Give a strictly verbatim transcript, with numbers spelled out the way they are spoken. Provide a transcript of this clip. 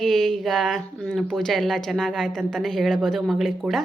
ಈಗ ಪೂಜೆ ಎಲ್ಲ ಚೆನ್ನಾಗಿ ಆಯ್ತಂತಲೇ ಹೇಳ್ಬೋದು ಮಗಳಿಗೆ ಕೂಡ.